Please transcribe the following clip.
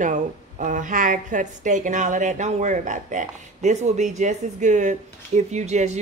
High cut steak and all of that. Don't worry about that. This will be just as good if you just